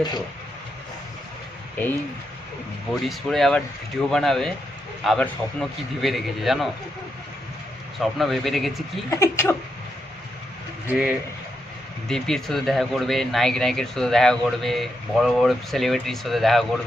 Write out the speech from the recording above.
এই বডিস পরে আবার ভিডিও বানাবে, আবার স্বপ্ন কি ভেবে রেখেছে জানো? স্বপ্ন ভেবে রেখেছে কি যে দীপির সাথে দেখা করবে, নায়ক নায়িকার সাথে দেখা করবে, বড় বড় সেলিব্রিটির সাথে দেখা করবে।